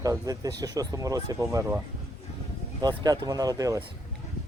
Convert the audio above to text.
В 2006 році померла. В 25-му народилась.